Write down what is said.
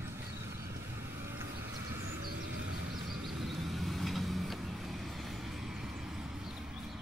(no speech)